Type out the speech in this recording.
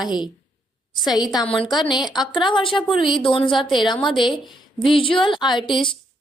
आहे. सई ताम्हणकरने 11 वर्षापूर्वी 2013मध्ये visual artist.